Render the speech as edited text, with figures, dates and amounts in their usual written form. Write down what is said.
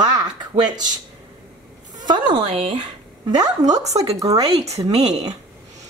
Black, which funnily, that looks like a gray to me.